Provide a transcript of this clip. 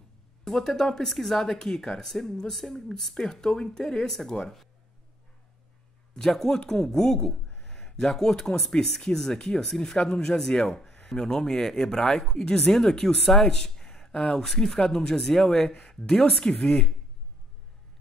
Eu vou até dar uma pesquisada aqui, cara. Você me despertou o interesse agora. De acordo com o Google, de acordo com as pesquisas aqui, ó, o significado do nome Jaziel. Meu nome é hebraico. E dizendo aqui o site, o significado do nome Jaziel é Deus que vê.